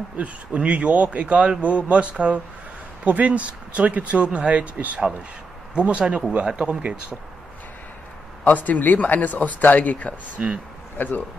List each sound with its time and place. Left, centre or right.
0.2 s speech: right
8.5 s speech: left
10.4 s speech: right
11.0 s speech: left